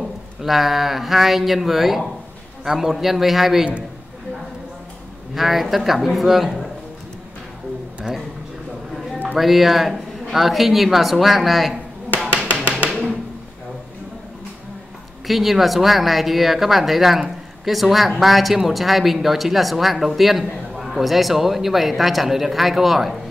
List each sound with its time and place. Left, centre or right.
0.4 s speech: centre
5.3 s speech: centre
8.1 s a sound: centre
9.4 s speech: centre
12.9 s a sound: centre
15.2 s speech: centre